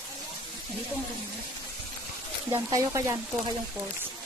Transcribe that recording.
Dito ang ganda. Diyan, tayo ka dyan. Kuha yung falls.